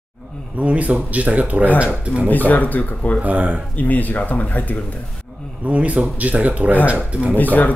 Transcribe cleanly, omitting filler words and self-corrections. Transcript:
脳みそ自体が捉えちゃってたのか、ビジュアルというかこう、イメージが頭に入ってくるみたいな。脳みそ自体が捉えちゃってたのか。ビジュアル。